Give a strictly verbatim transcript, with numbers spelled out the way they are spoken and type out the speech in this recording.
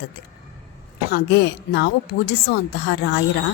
ಹಾಗೆ ನಾವು ಪೂಜಿಸುವಂತಹ ರಾಯರ.